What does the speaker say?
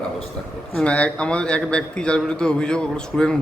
ব্যবস্থা করছি। না, আমাদের এক ব্যক্তি যার বিরুদ্ধে অভিযোগ, ওগুলো সুরেন।